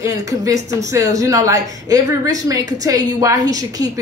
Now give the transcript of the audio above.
And convince themselves, you know, like every rich man could tell you why he should keep